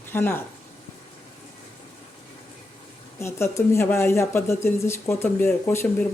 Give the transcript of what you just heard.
खाणार. आता तुम्ही ह्या पद्धतीने जशी कोशिंबीर.